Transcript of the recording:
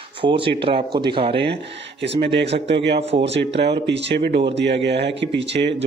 4 seater आपको दिखा रहे हैं। इसमें देख सकते हो कि आप 4 सीटर है और पीछे भी डोर दिया गया है कि पीछे जो।